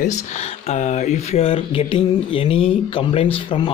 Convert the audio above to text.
If you are getting any complaints from